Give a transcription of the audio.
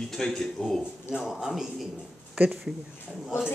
You take it all. No, I'm eating it. Good for you. I love it.